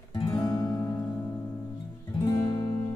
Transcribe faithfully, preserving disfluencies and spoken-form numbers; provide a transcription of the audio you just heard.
(no speech)